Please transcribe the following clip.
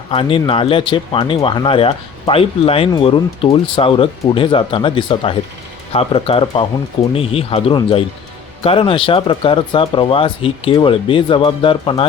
आणि नाल्याचे पाणी वाहणाऱ्या पाईपलाईनवरून तोल सावरत पुढे जाताना दिसत आहेत. हा प्रकार पाहून कोणीही हादरून जाईल, कारण अशा प्रकारचा प्रवास ही केवळ बेजबाबदारपणा.